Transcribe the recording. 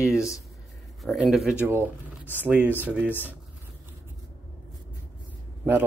These are individual sleeves for these metal.